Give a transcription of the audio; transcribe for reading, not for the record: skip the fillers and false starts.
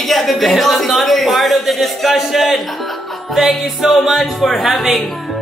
Yeah, this is not part of the discussion. Thank you so much for having.